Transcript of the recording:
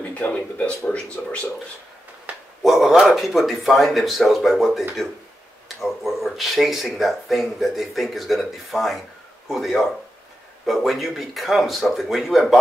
Becoming the best versions of ourselves? Well, a lot of people define themselves by what they do, or chasing that thing that they think is going to define who they are. But when you become something, when you embody